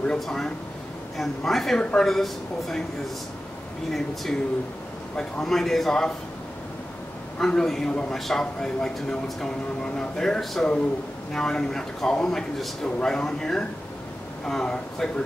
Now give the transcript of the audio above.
Real time. And my favorite part of this whole thing is being able to, like on my days off, I'm really anal about my shop. I like to know what's going on when I'm not there. So now I don't even have to call them. I can just go right on here, click.